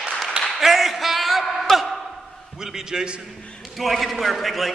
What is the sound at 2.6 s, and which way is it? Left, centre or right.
Speech, centre.